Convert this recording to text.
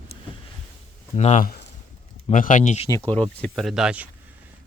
На механічній коробці передач.